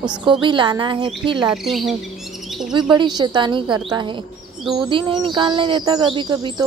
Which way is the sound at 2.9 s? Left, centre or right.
Centre.